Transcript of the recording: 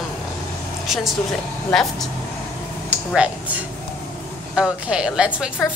Translucent. Left, right. Okay, let's wait for